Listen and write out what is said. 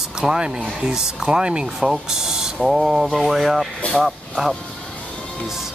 Climbing. He's climbing, folks. All the way up, up, up. He's